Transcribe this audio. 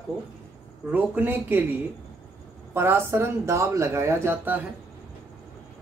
को रोकने के लिए परासरण दाब लगाया जाता है।